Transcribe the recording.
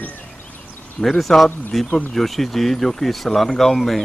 मेरे साथ दीपक जोशी जी, जो कि सलान गांव में।